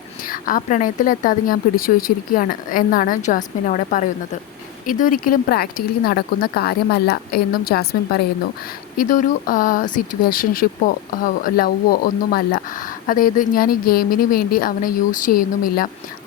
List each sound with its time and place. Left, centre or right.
0.3 s speech: left